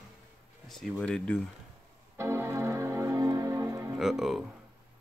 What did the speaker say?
Let's see what it do. Uh-oh.